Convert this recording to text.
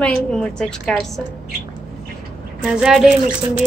Yumurta çıkarsa. Nazar değmesin diye.